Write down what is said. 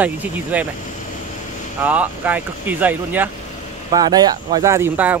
Anh chị nhìn cho em này. Đó, gai cực kỳ dày luôn nhá. Và đây ạ, ngoài ra thì chúng ta.